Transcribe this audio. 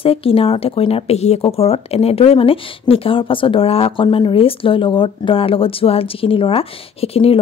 কিনাৰতে কইনাৰ পেহীয়েকৰ ঘৰত। এনেদৰে মানে নিকাহৰ পাছত দৰা অকণমান ৰেষ্ট লয়, লগত দৰাৰ লগত যোৱা যিখিনি ল'ৰা সেইখিনিৰ।